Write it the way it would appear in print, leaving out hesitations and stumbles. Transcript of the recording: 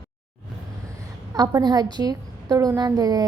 आपण हा चीक तळून आणलेला आहे.